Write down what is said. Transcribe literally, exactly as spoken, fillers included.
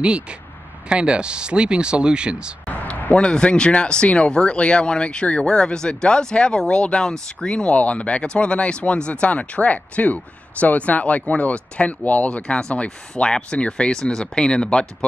Unique kind of sleeping solutions. One of the things you're not seeing overtly, I want to make sure you're aware of, is it does have a roll down screen wall on the back. It's one of the nice ones that's on a track too. So it's not like one of those tent walls that constantly flaps in your face and is a pain in the butt to put.